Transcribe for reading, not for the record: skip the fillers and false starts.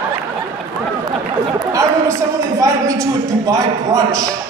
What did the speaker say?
I remember someone invited me to a Dubai brunch.